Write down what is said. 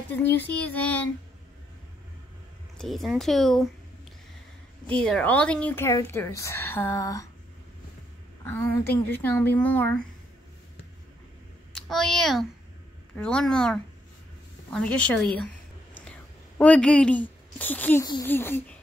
The new season. Season 2. These are all the new characters. I don't think there's gonna be more. Oh yeah, there's one more. Let me just show you. We're goody.